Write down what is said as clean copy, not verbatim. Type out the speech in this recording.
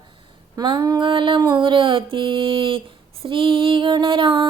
Mangalmurti Shri Ganaraya.